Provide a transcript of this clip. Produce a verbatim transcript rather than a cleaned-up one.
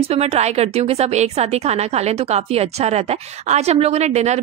पे मैं ट्राई करती हूँ कि सब एक साथ ही खाना खा लें तो काफ़ी अच्छा रहता है। आज हम लोगों ने डिनर।